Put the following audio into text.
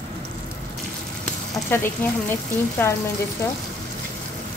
अच्छा देखिए, हमने 3-4 मिनट इसका।